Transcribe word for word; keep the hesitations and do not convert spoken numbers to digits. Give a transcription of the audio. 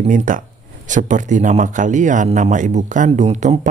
Diminta, seperti nama kalian, nama ibu kandung, tempat.